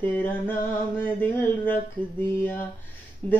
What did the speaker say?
तेरा नाम दिल रख दिया।